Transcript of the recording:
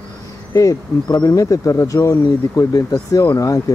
E probabilmente per ragioni di coibentazione o anche